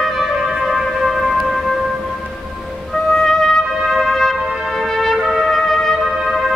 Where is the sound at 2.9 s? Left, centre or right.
Centre.